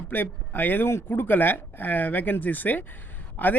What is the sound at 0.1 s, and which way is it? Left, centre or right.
Speech, left.